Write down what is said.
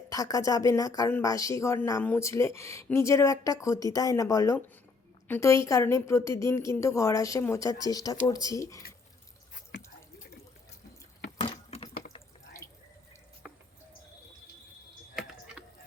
থাকা যাবে না, কারণ বাসি ঘর না মুছলে নিজেরও একটা ক্ষতি, তাই না বলো? তো এই কারণে প্রতিদিন কিন্তু ঘর আসে মোছার চেষ্টা করছি।